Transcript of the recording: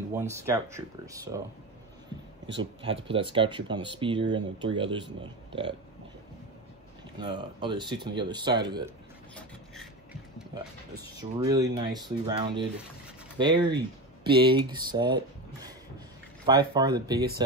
One Scout Trooper. So I also had to put that Scout Trooper on the speeder and the three others in the other suits on the other side of it. But it's really nicely rounded, very big set. By far the biggest set.